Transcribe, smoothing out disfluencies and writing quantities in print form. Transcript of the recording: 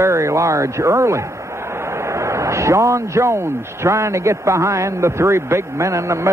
Very large early. Sean Jones trying to get behind the three big men in the middle.